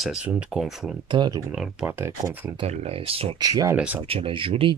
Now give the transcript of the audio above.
Sunt confruntări, uneori poate confruntările sociale sau cele juridice.